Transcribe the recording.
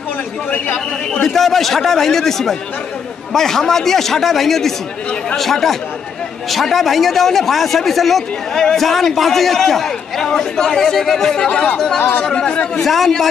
ভিতরে ভাই সাটা ভেঙে দিছি ভাই, ভাই হামা দিয়ে সাটা ভেঙে দিছি, সাটা ভেঙে দেওয়া ফায়ার সার্ভিসের লোক যান বাঁচিয়ে যান।